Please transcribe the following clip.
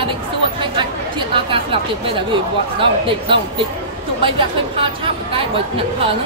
រីកសួត ហើយអាចឈានដល់ការស្លាប់ទៀត ពេលដែលវាវិវត្តម្ដងបន្តិចម្ដងបន្តិច ទោះបីវាឃើញផលឆាប់ ប៉ុន្តែបើអ្នកផលហ្នឹង។